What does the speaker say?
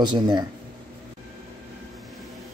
Goes in there.